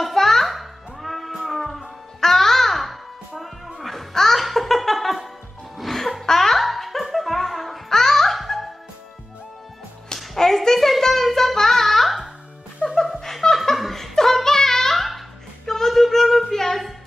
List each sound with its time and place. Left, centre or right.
0.0 s music: centre
10.1 s child singing: centre
13.2 s laughter: centre
13.7 s a sound: centre
15.9 s music: centre